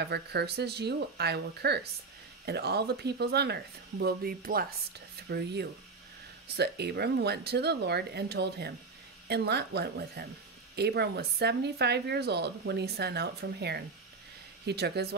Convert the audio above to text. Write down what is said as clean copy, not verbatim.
Whoever curses you, I will curse, and all the peoples on earth will be blessed through you. So Abram went to the Lord and told him, and Lot went with him. Abram was 75 years old when he set out from Haran. He took his